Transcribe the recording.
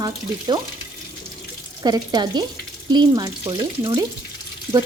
ಹಾಕಿಬಿಟ್ಟು ಕರೆಕ್ಟಾಗಿ ಕ್ಲೀನ್ ಮಾಡ್ಕೊಳ್ಳಿ. ನೋಡಿ.